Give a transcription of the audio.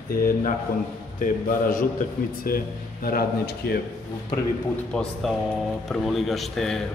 Nakon te baraž utakmice Radnički je prvi put postao prvoligaš te